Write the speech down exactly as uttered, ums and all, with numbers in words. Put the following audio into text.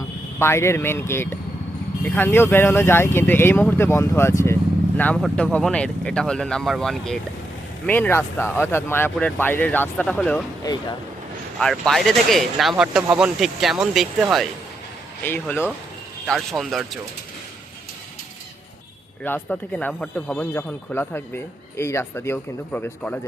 বাইরের main gate, এখান দিয়েও বেরোনো যায়, কিন্তু এই মুহূর্তে বন্ধ আছে। নামহট্ট ভবনের এটা হলো number one gate. Main রাস্তা, অর্থাৎ মায়াপুরের বাইরের রাস্তাটা হলো এইটা। আর বাইরে থেকে নামহট্ট ভবন ঠিক কেমন দেখতে হয়, এই হলো তার সৌন্দর্য। রাস্তা থেকে নামহট্ট ভবন যখন খোলা থাকবে, এই রাস্তা দিয়েও কিন্তু প্রবেশ করা যায়।